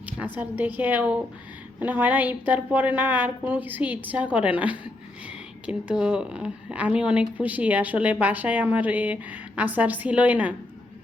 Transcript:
আচার দেখে ও মানে হয় না, ইফতার পরে না আর কোনো কিছু ইচ্ছা করে না, কিন্তু আমি অনেক খুশি। আসলে বাসায় আমার আচার ছিলই না।